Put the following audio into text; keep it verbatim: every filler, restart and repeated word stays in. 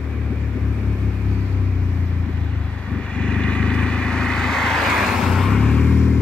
(no speech)